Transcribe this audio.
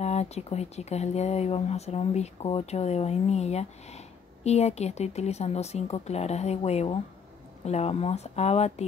Hola chicos y chicas, el día de hoy vamos a hacer un bizcocho de vainilla y aquí estoy utilizando 5 claras de huevo. La vamos a batir.